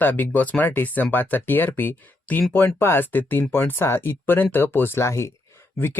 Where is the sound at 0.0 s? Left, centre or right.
Left.